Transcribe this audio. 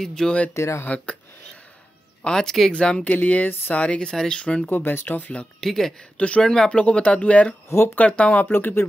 जो है तेरा हक। आज के एग्ज़ाम के लिए सारे के सारे स्टूडेंट को best of luck, ठीक है। तो स्टूडेंट मैं आप लोग को बता दूं यार, होप करता हूं आप लोग की।